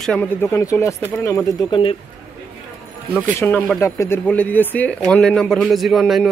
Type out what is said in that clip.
আমাদের দোকানে চলে আসতে পারেন। আমাদের দোকানের লোকেশন নাম্বারটা আপনাদের বলে দিয়েছি। অনলাইন নাম্বার হলো 019।